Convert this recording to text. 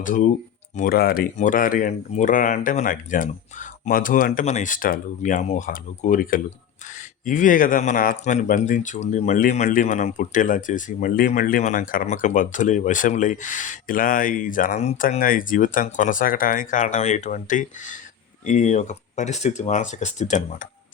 మధు, మురారి. మురారి అంటే ముర అంటే మన అజ్ఞానం, మధు అంటే మన ఇష్టాలు, వ్యామోహాలు, కోరికలు. ఇవే కదా మన ఆత్మని బంధించి ఉండి మళ్ళీ మళ్ళీ మనం పుట్టేలా చేసి మళ్ళీ మళ్ళీ మనం కర్మకు బద్ధులై వశములై ఇలా ఈ అనంతంగా ఈ జీవితం కొనసాగటానికి కారణమయ్యేటువంటి ఈ ఒక పరిస్థితి, మానసిక స్థితి అన్నమాట.